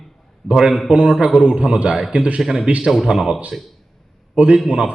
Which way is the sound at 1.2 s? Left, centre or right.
Right.